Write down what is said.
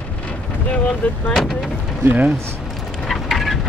Do you want that knife maybe? Yes.